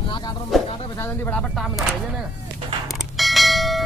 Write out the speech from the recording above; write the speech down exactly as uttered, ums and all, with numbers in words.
ना काट रहा, मैं काट रहा, बचा जल्दी फटाफट, टाइम ना है।